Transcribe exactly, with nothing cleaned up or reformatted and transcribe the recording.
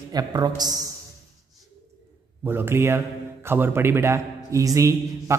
Approx. બોલો, clear? ખબર પડી બેટા? ઇઝી.